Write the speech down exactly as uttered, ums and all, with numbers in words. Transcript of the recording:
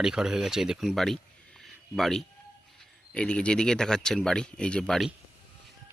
বাড়ি ঘর হয়ে গেছে। এই দেখুন বাড়ি, বাড়ি এইদিকে যেদিকে দেখাচ্ছেন বাড়ি, এই যে বাড়ি।